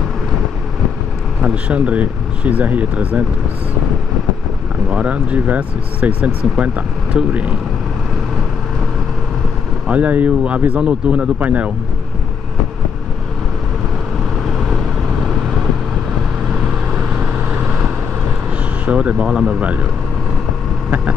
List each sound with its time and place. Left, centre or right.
1.4 s speech: centre
4.9 s speech: centre
9.8 s speech: centre
18.9 s speech: centre